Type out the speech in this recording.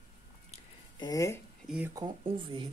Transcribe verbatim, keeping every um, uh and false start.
É ir com o verde.